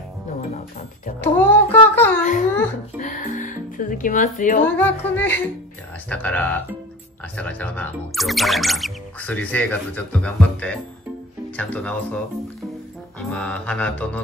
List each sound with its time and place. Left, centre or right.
1.2 s child singing: centre
3.0 s music: left
4.6 s speech: centre
13.3 s speech: centre